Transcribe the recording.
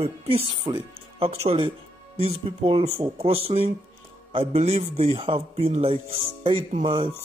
Peacefully. Actually, these people for Crosslink, I believe they have been like 8 months.